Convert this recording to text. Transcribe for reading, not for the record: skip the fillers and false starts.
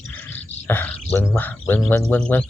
อ่ะ เบิ่งมา เบิ่ง เบิ่ง เบิ่ง เบิ่ง